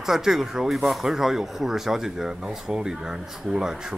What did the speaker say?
在这个时候，一般很少有护士小姐姐能从里面出来吃。